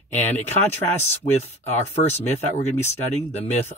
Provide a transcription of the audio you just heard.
And it contrasts with our first myth that we're going to be studying, the myth